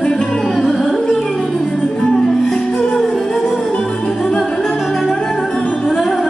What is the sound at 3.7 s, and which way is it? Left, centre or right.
Music, left.